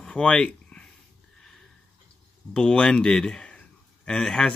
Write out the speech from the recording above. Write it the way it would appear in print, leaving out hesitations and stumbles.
Quite blended, and it has